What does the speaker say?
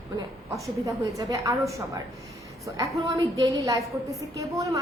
মানে অসুবিধা হয়ে যাবে আরো সবার। সো এখনো আমি ডেইলি লাইভ করতেছি কেবল।